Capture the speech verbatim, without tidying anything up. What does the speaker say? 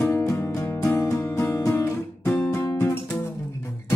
(no speech)